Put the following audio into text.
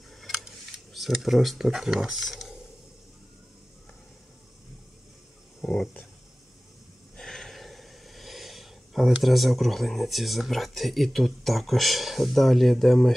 Все просто клас. От. Але треба заокруглення ці забрати. І тут також. Далі, де ми